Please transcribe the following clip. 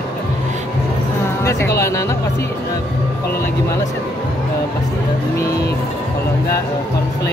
Enggak sih, kalau anak-anak pasti kalau lagi males ya pasti mie, kalau enggak cornflakes.